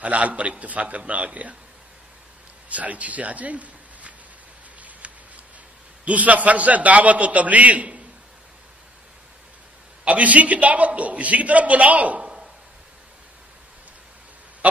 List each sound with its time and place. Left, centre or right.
0.0 s a man's voice: right
2.7 s a man's voice: right
5.0 s a sound: right
6.0 s a man's voice: right
10.0 s a man's voice: right
14.6 s goose: right